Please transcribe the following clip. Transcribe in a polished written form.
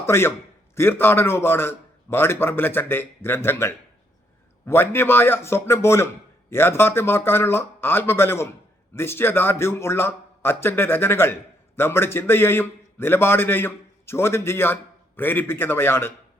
യാത്രയും തീർത്ഥാടനവുമാണ് മാണിപ്പറമ്പിലച്ചന്റെ ഗ്രന്ഥങ്ങൾ. വന്യമായ സ്വപ്നം പോലും യാഥാർത്ഥ്യമാക്കാനുള്ള ആത്മബലവും നിശ്ചയദാർഢ്യവും ഉള്ള അച്ഛന്റെ രചനകൾ നമ്മുടെ ചിന്തയെയും നിലപാടിനെയും ചോദ്യം ചെയ്യാൻ പ്രേരിപ്പിക്കുന്നവയാണ്.